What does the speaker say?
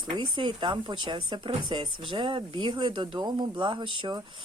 І там почався процес. Вже бігли додому, благо що.